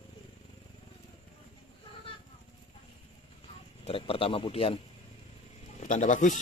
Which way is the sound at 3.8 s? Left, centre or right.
Left.